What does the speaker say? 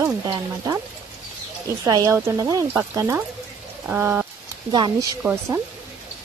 ఉంటాయన్నమాట. ఈ ఫ్రై అవుతుండగా నేను పక్కన గార్నిష్ కోసం.